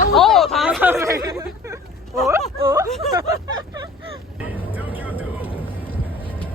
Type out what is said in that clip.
어, 다음. 어? 어?